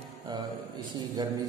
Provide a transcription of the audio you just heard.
इसी गर्मी।